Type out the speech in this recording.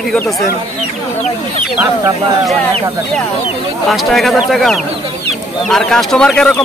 কি করতেছেন? 5টা 1000 টাকা। আর কাস্টমার কিরকম?